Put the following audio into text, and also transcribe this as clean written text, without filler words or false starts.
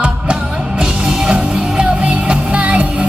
ตอนนี้เราจะเร็วไปทำไม